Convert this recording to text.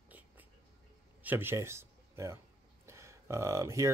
Chevy Chase. Yeah. Here.